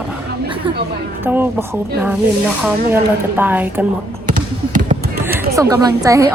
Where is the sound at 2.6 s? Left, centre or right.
Centre.